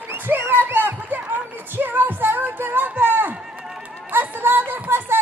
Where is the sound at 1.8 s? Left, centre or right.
Right.